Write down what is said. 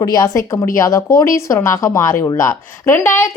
அசைக்க முடியாத கோடீஸ்வரனாக மாறியுள்ளார்.